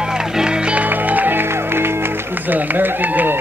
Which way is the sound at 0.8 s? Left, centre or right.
Right.